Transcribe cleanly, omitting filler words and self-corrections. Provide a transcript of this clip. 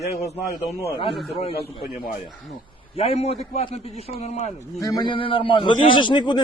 Я його знаю давно, він це прекрасно розуміє. Ну, я йому адекватно підійшов нормально. Ні, Ти мені ненормально. Ну він же ж нікуди.